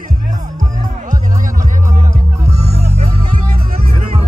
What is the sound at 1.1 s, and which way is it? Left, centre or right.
Music, right.